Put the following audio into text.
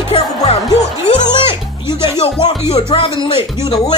Careful, Brown. You the lick. You're a walker, you're a driving lick. You the lick.